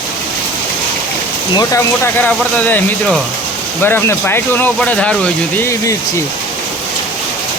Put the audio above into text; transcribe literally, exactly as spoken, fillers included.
મોટા મોટા કરા પડતા જાય મિત્રો. બરફને પાયટું ન પડે સારું હજુ, એ બીક છે.